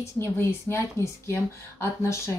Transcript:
Не выяснять ни с кем отношения.